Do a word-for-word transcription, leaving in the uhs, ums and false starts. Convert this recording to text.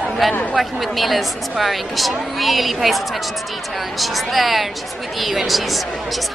And working with Mila's inspiring because she really pays attention to detail, and she's there and she's with you and she's she's.